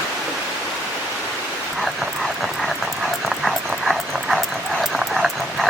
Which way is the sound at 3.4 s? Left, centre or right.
Centre.